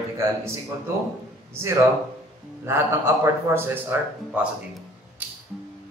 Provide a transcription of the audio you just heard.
Vertical is equal to 0. Lahat ng upward forces are positive.